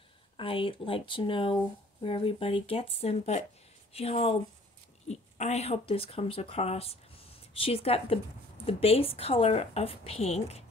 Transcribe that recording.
I like to know where everybody gets them, but y'all, I hope this comes across. She's got the base color of pink.